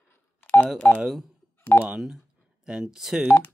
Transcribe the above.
0, 0, 1, then 2.